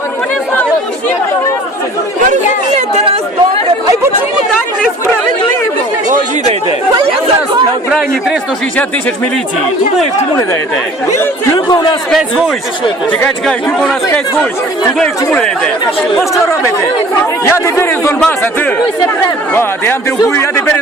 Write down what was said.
Ви розумієте нас добре, а й чому так несправедливо? Звідайте. У нас на Україні 360 тисяч міліції. Туди їх чому не даєте? Кілько у нас спецвойськ? Чекай, чекай, кілько у нас спецвойськ? Туди їх чому не даєте? Ви що робите? Я тепер із Донбаса, ти. А, я вам я тепер.